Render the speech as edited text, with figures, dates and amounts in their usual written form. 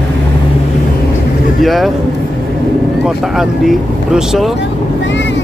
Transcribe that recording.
Ini dia kotaan di Brussels.